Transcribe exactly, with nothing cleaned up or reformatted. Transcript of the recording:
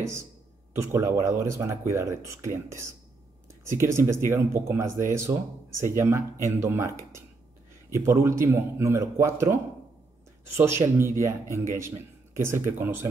Tus colaboradores van a cuidar de tus clientes. Si quieres investigar un poco más de eso, se llama endomarketing. Y por último, número cuatro, Social Media Engagement, que es el que conocemos.